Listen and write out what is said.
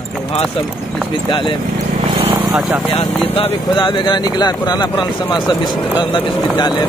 तो वहाँ सब विश्वविद्यालय में। अच्छा, यहाँ जितना भी खुदा वगैरह निकला है पुराना पुराना सामान सब नालंदा विश्वविद्यालय।